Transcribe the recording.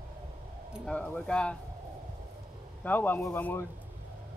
NPK 6 30 30.